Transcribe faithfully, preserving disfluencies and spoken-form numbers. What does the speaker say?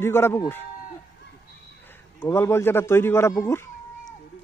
তৈরি করা পুকুর। গোপাল বলছে এটা তৈরি করা পুকুর।